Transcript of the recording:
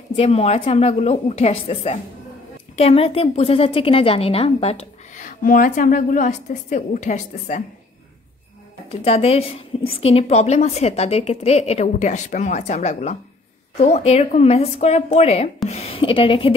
যে মরা চামড়াগুলো উঠে আসতেছে। ক্যামেরাতে বোঝা যাচ্ছে কিনা জানি না, বাট মরা চামড়াগুলো আস্তে আস্তে উঠে আসতেছে। যাদের স্কিনে প্রবলেম আছে তাদের ক্ষেত্রে এটা উঠে আসবে মরা চামড়াগুলো। তো এরকম ম্যাসাজ করার পরে এটা রেখে।